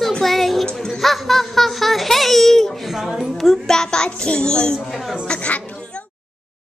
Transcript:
Away. Ha ha ha ha, hey. Boo boo ba ba tea. A copy.